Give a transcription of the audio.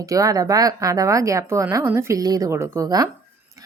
അഥവാ ഗ്യാപ്പ് വന്നാൽ ഒന്ന് ഫില്ല് ചെയ്ത് കൊടുക്കുക.